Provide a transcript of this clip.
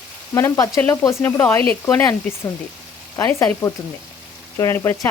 మనం పచ్చళ్ళలో పోసినప్పుడు ఆయిల్ ఎక్కువనే అనిపిస్తుంది, కానీ సరిపోతుంది. చూడండి, ఇప్పుడు.